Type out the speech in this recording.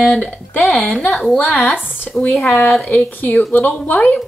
And then last, we have a cute little white